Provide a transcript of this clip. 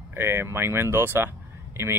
Mike Mendoza y mi.